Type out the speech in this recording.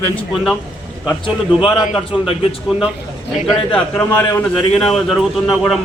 పెంచుకుందాం, ఖర్చులు దుబారా ఖర్చులు తగ్గించుకుందాం. ఎక్కడైతే అక్రమాలు ఏమైనా జరుగుతున్నా కూడా.